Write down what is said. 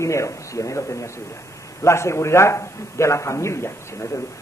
Dinero, si en él tenía seguridad. La seguridad de la familia, si no es.